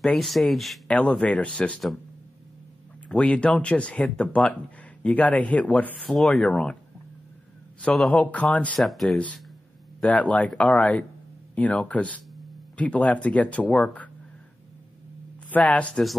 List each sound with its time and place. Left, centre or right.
0.0 s speech: centre
3.1 s speech: centre
6.0 s speech: centre
6.4 s speech: centre
8.1 s speech: centre
8.7 s speech: centre
10.0 s speech: centre
15.6 s speech: centre